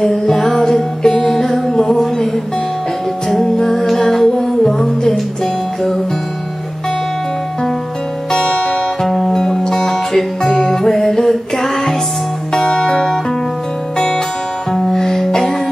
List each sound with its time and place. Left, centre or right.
0.0 s music: centre
3.5 s music: centre
8.3 s music: left
9.0 s music: centre
12.5 s music: centre